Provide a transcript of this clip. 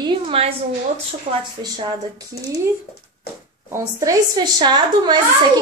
E mais um outro chocolate fechado aqui. Uns três fechados, mas esse aqui.